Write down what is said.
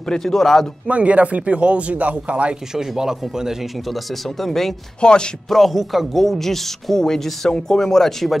Preto e dourado. Mangueira Flip Rose da Hookah Like, show de bola, acompanhando a gente em toda a sessão também. Roche Pro Hookah Gold School, edição comemorativa.